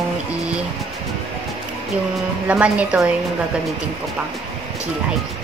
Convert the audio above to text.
Yung laman nito, yung gagamitin ko pang kilay.